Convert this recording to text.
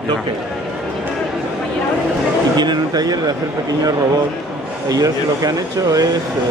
Docker. Y tienen un taller de hacer pequeños robots. Ellos lo que han hecho es